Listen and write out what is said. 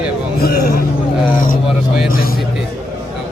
এবং মোবারক ভাইয়ের নেতৃত্বে।